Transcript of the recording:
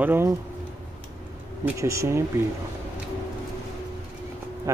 رو می‌کشیم بیرون.